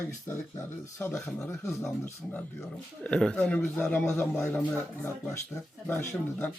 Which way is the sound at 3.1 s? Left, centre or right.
Centre.